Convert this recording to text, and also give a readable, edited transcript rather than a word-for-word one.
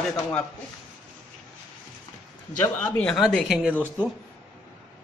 देता हूँ आपको। जब आप यहाँ देखेंगे दोस्तों।